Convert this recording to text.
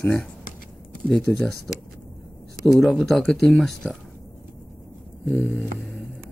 ね。デイトジャスト。ちょっと裏蓋開けてみました。